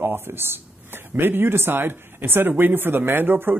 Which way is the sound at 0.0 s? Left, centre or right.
Right.